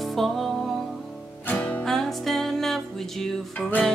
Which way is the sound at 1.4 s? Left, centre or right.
Left.